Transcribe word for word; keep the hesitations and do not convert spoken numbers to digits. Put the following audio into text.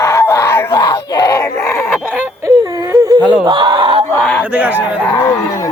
Hello, এদিকে আসেন, এদিকে।